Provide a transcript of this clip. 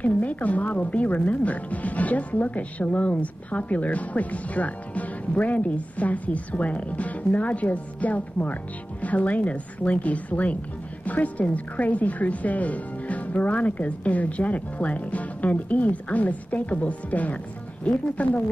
Can make a model be remembered. Just look at Shalom's popular quick strut, Brandy's sassy sway, Nadja's stealth march, Helena's slinky slink, Kristen's crazy crusades, Veronica's energetic play, and Eve's unmistakable stance. Even from the